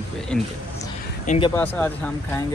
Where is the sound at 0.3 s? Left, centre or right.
Centre.